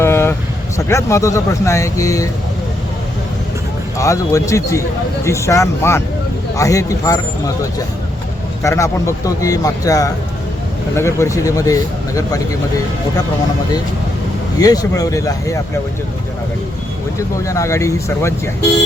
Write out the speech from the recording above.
सगळ्यात महत्त्वाचा प्रश्न आहे की आज वंचितची जी शान मान आहे ती फार महत्त्वाची आहे, कारण आपण बघतो की मागच्या नगर परिषदेमध्ये, नगरपालिकेमध्ये मोठ्या प्रमाणामध्ये यश मिळवलेलं आहे आपल्या वंचित बहुजन आघाडी. वंचित बहुजन आघाडी ही सर्वांची आहे.